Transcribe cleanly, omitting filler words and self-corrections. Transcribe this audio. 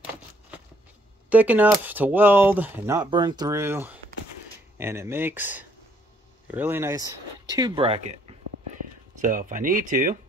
Thick enough to weld and not burn through, and it makes a really nice tube bracket. So if I need to,